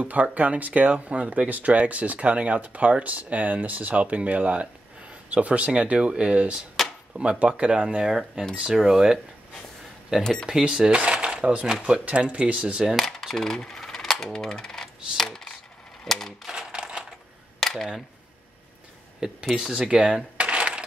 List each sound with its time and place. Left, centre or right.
0.0 s speech: right
8.7 s speech: centre
10.2 s speech: centre
10.9 s a sound: right
11.6 s speech: right
12.0 s speech: right
12.9 s coin: centre
16.0 s typewriter: centre
16.5 s typewriter: centre
17.6 s a sound: centre
19.5 s speech: centre
19.9 s speech: right
20.3 s a sound: right